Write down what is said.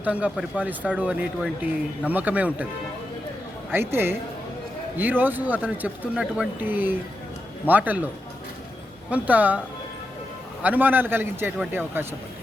అద్భుతంగా పరిపాలిస్తాడు అనేటువంటి నమ్మకమే ఉంటుంది. అయితే ఈరోజు అతను చెప్తున్నటువంటి మాటల్లో కొంత అనుమానాలు కలిగించేటువంటి అవకాశం ఉంది.